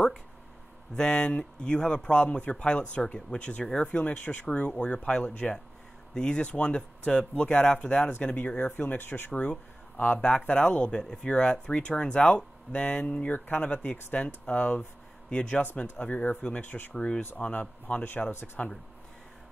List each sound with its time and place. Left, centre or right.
0.9 s speech: centre; by 9.3 s left
9.3 s speech: left